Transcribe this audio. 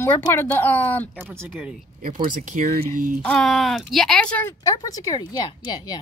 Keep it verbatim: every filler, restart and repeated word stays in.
We're part of the um airport security. Airport security. Um, yeah, air, airport security. Yeah, yeah, yeah.